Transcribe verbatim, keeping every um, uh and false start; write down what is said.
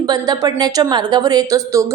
बंद पडण्याच्या मार्गावर येत असतो.